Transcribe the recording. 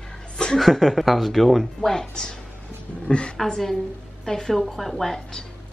How's it going? Wet. As in, they feel quite wet.